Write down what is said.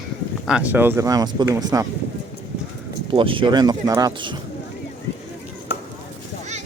А, ще озирнемось, подивимось на площу Ринок, на ратушу.